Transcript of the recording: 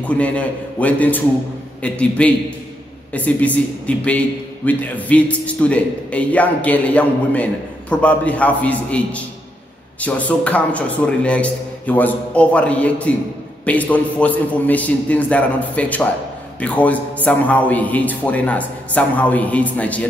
Kunene went into a debate, SABC debate with a Wits student, a young girl, a young woman, probably half his age. She was so calm, she was so relaxed. He was overreacting based on false information, things that are not factual, because somehow he hates foreigners, somehow he hates Nigerians.